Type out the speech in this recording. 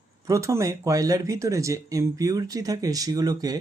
প্রথমে কয়লার ভিতরে যে ইমপিউরিটি থাকে সেগুলোকে